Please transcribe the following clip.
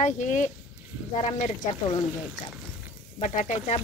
ही जरा मिरच्या तळून घ्यायच्या आपण बटाट्याच्या.